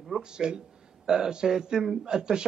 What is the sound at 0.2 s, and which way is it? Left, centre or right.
A man's voice, right.